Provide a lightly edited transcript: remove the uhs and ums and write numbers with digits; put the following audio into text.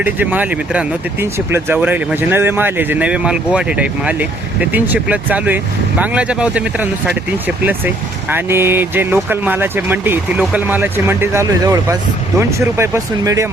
जे माल आहे मित्रांनो, ते 300 प्लस जाऊ राहिले. म्हणजे नवे माल आहे, जे नवे माल गुवाहाटी टाईप माल आहे, ते 300 प्लस चालू आहे. बांगलाच्या पावते मित्रांनो 350 प्लस आहे. आणि जे लोकल मालाची मंडी, ती लोकल मालाची मंडी चालू आहे जवळपास 200 रुपयापासून मीडियम.